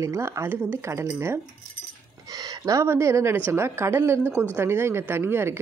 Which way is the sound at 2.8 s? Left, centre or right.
Right.